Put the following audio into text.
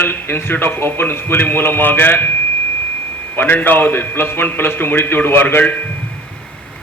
Institute of open schooling மூலமாக 12வது +1 +2 முடித்து விடுவார்கள்.